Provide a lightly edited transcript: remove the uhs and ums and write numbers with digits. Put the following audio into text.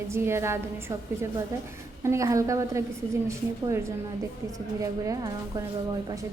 জিরা, রাঁধুনি সব কিছু পাওয়া যায়, মানে হালকা পাতলা কিছু জিনিস নিয়ে প্রয়োজন হয়। দেখতেছি ঘুরে ঘুরে। আর অঙ্কনের বাবা ওই পাশে।